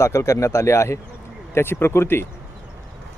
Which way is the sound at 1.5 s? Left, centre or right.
Left.